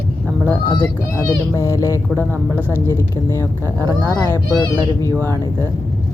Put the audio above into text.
നമ്മൾ അതിന് മേലെ കൂടെ നമ്മൾ സഞ്ചരിക്കുന്നതൊക്കെ ഇറങ്ങാറായപ്പോഴുള്ളൊരു വ്യൂ ആണിത്.